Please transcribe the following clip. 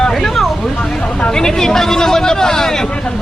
Kinikita nyo naman na pala eh.